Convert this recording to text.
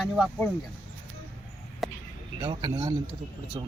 आणि वाघ पळून गेला. दवाखान्यात आल्यानंतर पुढचं.